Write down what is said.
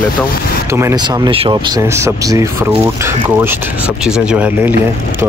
लेता हूँ। तो मैंने सामने शॉप से सब्ज़ी, फ्रूट, गोश्त सब चीज़ें जो है ले लिए हैं। तो।